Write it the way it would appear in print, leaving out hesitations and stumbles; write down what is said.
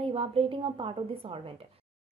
Evaporating a part of the solvent.